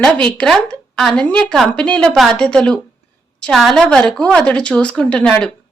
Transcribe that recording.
విక్రాంత్ అనన్య కంపెనీల బాధ్యతలు చాలా వరకు అతడు చూసుకుంటున్నాడు.